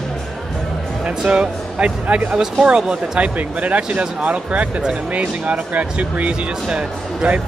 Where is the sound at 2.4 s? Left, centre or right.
Centre.